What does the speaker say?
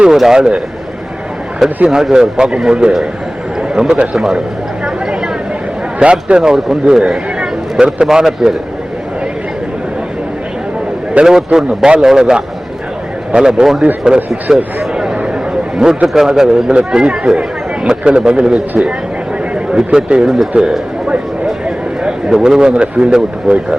ஒரு ஆளு கடைசி நாட்கள் அவர் பார்க்கும்போது ரொம்ப கஷ்டமா இருந்தது. கேப்டன் அவருக்கு வந்து பொருத்தமான பேரு. 71 பால் அவ்வளவுதான். பல பவுண்டரிஸ், பல சிக்ஸர்ஸ், நூற்றுக்கணக்கான ரன்களை குவித்து மக்களை மகிழ வச்சு விக்கெட்டை எழுந்துட்டு இந்த உலகங்கிற ஃபீல்டை விட்டு போயிட்டார்.